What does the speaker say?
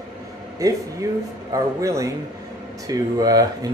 If you are willing to